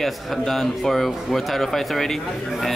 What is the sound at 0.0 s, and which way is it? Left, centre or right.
Speech, centre.